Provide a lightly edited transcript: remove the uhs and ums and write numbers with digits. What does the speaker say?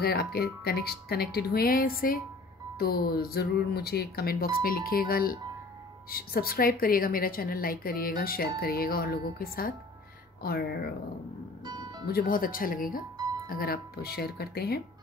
अगर आपके कनेक्टेड हुए हैं इससे तो ज़रूर मुझे कमेंट बॉक्स में लिखिएगा, सब्सक्राइब करिएगा मेरा चैनल, लाइक करिएगा, शेयर करिएगा और लोगों के साथ, और मुझे बहुत अच्छा लगेगा अगर आप शेयर करते हैं।